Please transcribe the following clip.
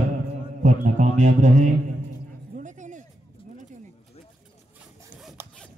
पर नाकामयाब रहे।